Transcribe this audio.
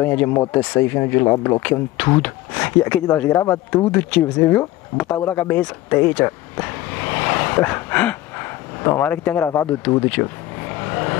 De moto essa aí vindo de lá, bloqueando tudo. E aqui nós grava tudo, tio, você viu? Botar na cabeça, tio. Tomara que tenha gravado tudo, tio.